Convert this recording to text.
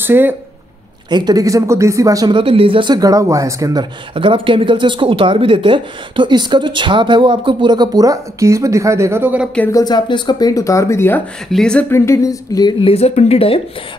से एक तरीके से हमको देसी भाषा में बताते तो लेजर से गड़ा हुआ है इसके अंदर। अगर आप केमिकल से इसको उतार भी देते हैं तो इसका जो छाप है वो आपको पूरा का पूरा कीज पे दिखाई देगा। तो अगर आप केमिकल से आपने इसका पेंट उतार भी दिया, लेजर प्रिंटेड है।